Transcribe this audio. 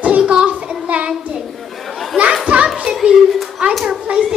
Takeoff and landing. Laptops should be either placed